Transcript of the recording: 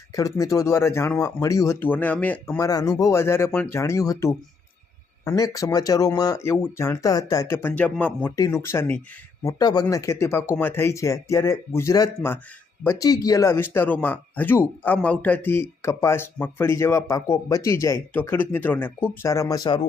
ખેડૂત મિત્રો દ્વારા જાણવા મળ્યું હતું અને અમે અમારા અનુભવ આધારે પણ જાણ્યું હતું. અનેક સમાચારોમાં એવું જાણતા હતા કે પંજાબમાં મોટી નુકસાની મોટાભાગના ખેતી પાકોમાં થઈ છે, ત્યારે ગુજરાતમાં બચી ગયેલા વિસ્તારોમાં હજુ આ માવઠાથી કપાસ, મગફળી જેવા પાકો બચી જાય તો ખેડૂત મિત્રોને ખૂબ સારામાં સારું.